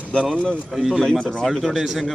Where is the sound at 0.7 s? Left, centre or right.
Centre.